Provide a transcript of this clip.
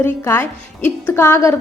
तरी काय, इतका.